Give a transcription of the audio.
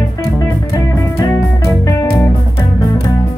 (no speech)